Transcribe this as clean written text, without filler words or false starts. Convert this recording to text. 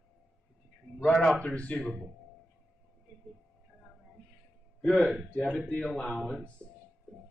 Write off the receivable. Debit allowance. Good. Debit the allowance.